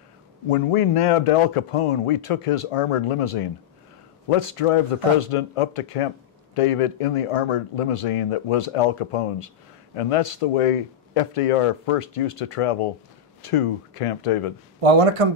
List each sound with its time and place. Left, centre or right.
0.5 s a man's voice: left
14.8 s speech: right